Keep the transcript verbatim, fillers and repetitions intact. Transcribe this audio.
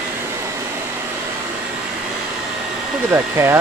Look at that cat.